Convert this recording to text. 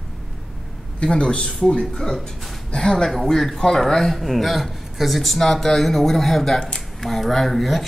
Even though it's fully cooked, they have like a weird color, right? Yeah, because it's not, you know, we don't have that Maillard reaction.